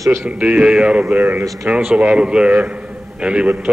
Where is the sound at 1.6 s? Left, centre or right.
Centre.